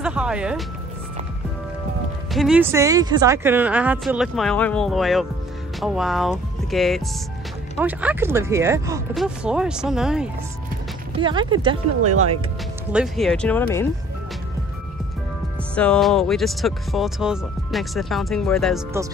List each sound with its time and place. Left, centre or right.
0.0 s music: centre
2.3 s speech: centre
11.1 s speech: centre
12.9 s speech: centre
15.7 s speech: centre